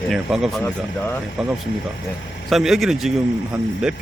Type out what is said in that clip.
예, 반갑습니다. 반갑습니다. 예, 반갑습니다. 네. 사장님, 여기는 지금 한 몇